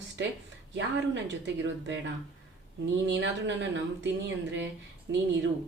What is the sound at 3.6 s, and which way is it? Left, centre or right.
Speech, right.